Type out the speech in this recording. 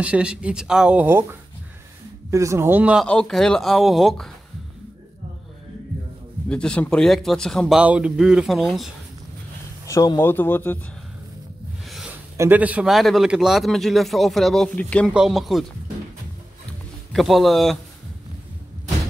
Iets oude hok. Dit is een Honda, ook hele oude hok. Dit is een project wat ze gaan bouwen, de buren van ons. Zo'n motor wordt het. En dit is voor mij, daar wil ik het later met jullie even over hebben, over die Kymco, maar goed. Ik heb al